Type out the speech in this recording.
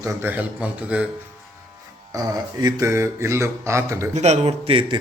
ಅಂತ ಹೆಲ್ಪ್ ಮಲ್ತದೆ. ಈತ್ ಇಲ್ಲು ಆತಂಡು. ಅದು ಒರ್ತಿ.